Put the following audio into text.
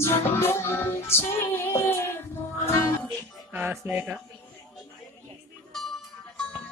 ഞങ്ങൾ ചേർന്നു. ആ സ്നേഹ.